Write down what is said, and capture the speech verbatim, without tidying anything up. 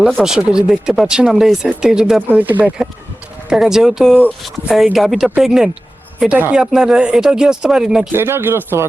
দর্শক এই যে দেখতে পাচ্ছেন, আমরা এই সাইড থেকে যদি আপনাদেরকে দেখাই, কাকা যেহেতু এই গাভীটা প্রেগনেন্ট, এটা কি আপনার, এটাও গৃহস্থ বাড়ির নাকি? এটাও গৃহস্থ।